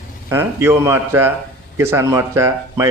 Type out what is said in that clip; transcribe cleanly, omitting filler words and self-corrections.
Yuva Morcha, Kisan Morcha,